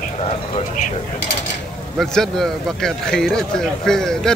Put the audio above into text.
مازال باقي هاد الخيرات في.